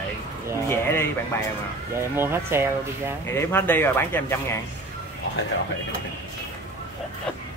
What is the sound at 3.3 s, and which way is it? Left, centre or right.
Speech, centre.